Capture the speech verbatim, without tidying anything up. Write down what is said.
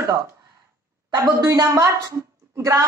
তারপর দুই নাম্বার গ্রাম।